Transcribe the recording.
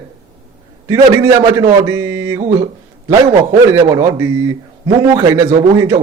ဒီတော့ဒီနေရာမှာကျွန်တော်ဒီခု live မှာခေါ်နေတယ်ပေါ့နော်ဒီမိုးမိုးခိုင်နဲ့ဇော်ဘုန်းဟင်းကြောက်။